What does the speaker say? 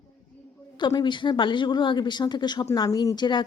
তো আমি বিছানার বালিশগুলো আগে বিছানা থেকে সব নামিয়ে নিচে।